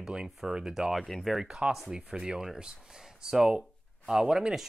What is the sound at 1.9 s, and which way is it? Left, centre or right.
Speech, centre.